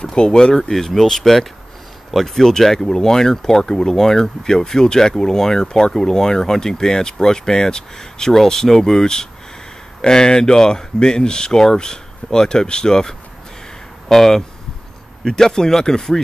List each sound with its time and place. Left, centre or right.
0.0 s speech: centre
0.6 s speech: centre